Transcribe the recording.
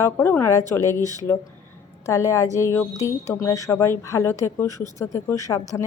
করে ওনারা চলে গেছিলো। তাহলে আজ এই অবধি। তোমরা সবাই ভালো থেকো, সুস্থ থেকো, সাবধানে।